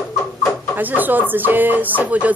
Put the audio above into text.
还是说直接师傅就？